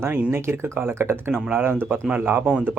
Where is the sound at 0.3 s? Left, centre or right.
Right.